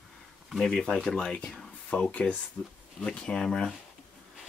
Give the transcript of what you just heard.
Maybe if I could, like, focus the camera.